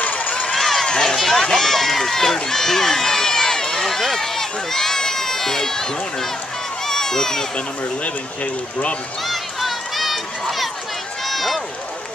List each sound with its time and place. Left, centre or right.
0.0 s run: left
0.5 s run: centre
1.0 s speech: centre
6.9 s a sound: centre
9.2 s run: centre
11.2 s run: centre